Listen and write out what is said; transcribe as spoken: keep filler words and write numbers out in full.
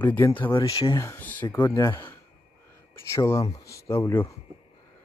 Добрый день, товарищи! Сегодня пчелам ставлю.